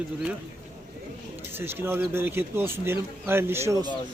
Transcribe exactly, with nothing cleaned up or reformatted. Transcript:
Duruyor. Seçkin abi bereketli olsun diyelim. Hayırlı işler olsun.